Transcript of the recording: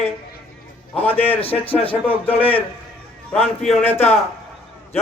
আমাদের স্বেচ্ছাসেবক দলের প্রাণপ্রিয় নেতা।